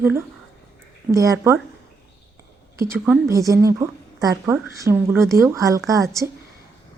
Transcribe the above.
এগুলো দেওয়ার পর কিছুক্ষণ ভেজে নেব। তারপর শিমগুলো দিয়েও হালকা আছে।